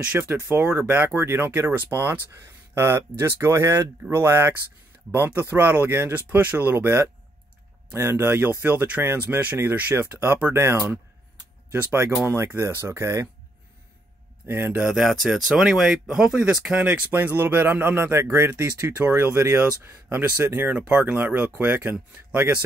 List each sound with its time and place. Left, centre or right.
0.0 s speech: right
14.4 s speech: right
15.0 s speech: centre
17.1 s speech: right
20.7 s speech: centre